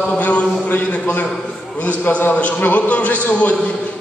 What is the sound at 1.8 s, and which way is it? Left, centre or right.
A man's voice, left.